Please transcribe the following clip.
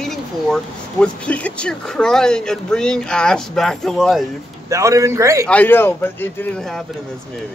Waiting for was Pikachu crying and bringing Ash back to life. That would have been great. I know, but it didn't happen in this movie.